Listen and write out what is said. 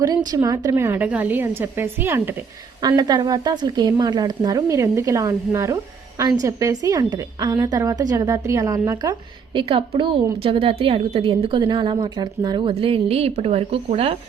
గురించి మాత్రమే అడగాలి అని చెప్పేసి అంటది. అన్న తర్వాత అసలు ఏం మాట్లాడుతున్నారు మీరు, ఎందుకు ఇలా అంటున్నారు అని చెప్పేసి అంటది. అన్న తర్వాత జగదాత్రి అలా అన్నాక ఇక అప్పుడు జగదాత్రి అడుగుతుంది, ఎందుకు వదినా అలా మాట్లాడుతున్నారు, వదిలేయండి, ఇప్పటి వరకు కూడా.